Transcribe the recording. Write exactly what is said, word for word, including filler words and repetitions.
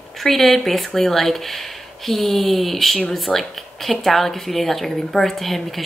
treated. Basically, like he, she was like kicked out like a few days after giving birth to him because